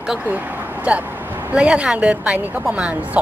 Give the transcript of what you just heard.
ก็คือจะระยะทางเดินไปนี่ก็ประมาณ